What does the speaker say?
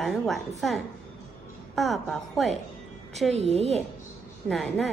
完晚饭，爸爸会吃爷爷奶奶。